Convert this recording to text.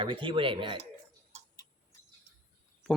เวทีบ่ได้ไหมอ้าย ผ